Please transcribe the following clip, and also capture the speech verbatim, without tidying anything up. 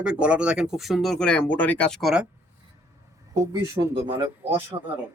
গলাটা দেখেন খুব সুন্দর করে এমব্রয়ডারি কাজ করা, খুবই সুন্দর, মানে অসাধারণ।